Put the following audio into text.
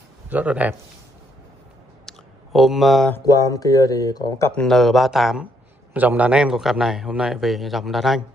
Rất là đẹp. Hôm qua hôm kia thì có cặp N38, dòng đàn em của cặp này, hôm nay về dòng đàn anh.